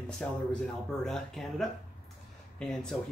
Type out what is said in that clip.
The seller was in Alberta, Canada. And so he